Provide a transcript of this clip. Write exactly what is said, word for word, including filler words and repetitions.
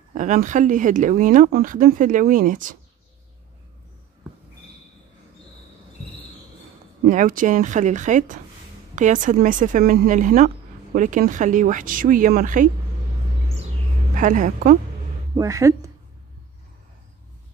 غنخلي هاد العوينة ونخدم في هاد العوينات. نعاود تاني نخلي الخيط قياس هاد المسافة من هنا لهنا، ولكن نخليه واحد شوية مرخي بحال هكا. واحد.